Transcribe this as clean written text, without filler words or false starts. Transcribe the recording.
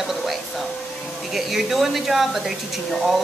Of the way. So you're doing the job, but they're teaching you all.